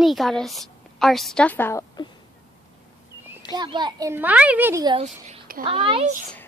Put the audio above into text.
Got us our stuff out. Yeah, but in my videos, guys.